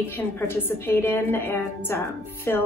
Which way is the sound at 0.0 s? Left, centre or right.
Left.